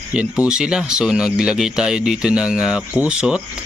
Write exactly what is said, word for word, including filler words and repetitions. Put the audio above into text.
Yan po sila. So naglagay tayo dito ng uh, kusot.